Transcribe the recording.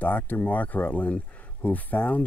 Dr. Mark Rutland, who found